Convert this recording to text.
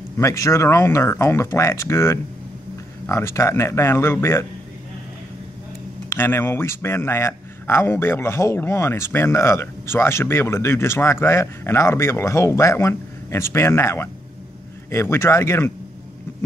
Make sure they're on the flats good. I'll just tighten that down a little bit. And then when we spin that, I won't be able to hold one and spin the other. So I should be able to do just like that, and I ought to be able to hold that one and spin that one. If we try to get them